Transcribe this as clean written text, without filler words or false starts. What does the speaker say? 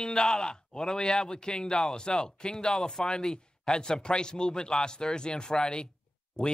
Dollar. What do we have with King Dollar? So King Dollar finally had some price movement last Thursday and Friday. We